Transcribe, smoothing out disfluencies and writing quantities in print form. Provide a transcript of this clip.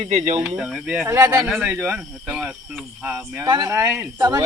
રીતે જઉં હું? તમે બે અલ્યા મને લઈ જાઓ ને તમારે પેલું હા મહેમાન આયા ને. તમે.